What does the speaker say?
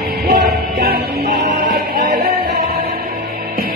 Huwag kang mag-alala.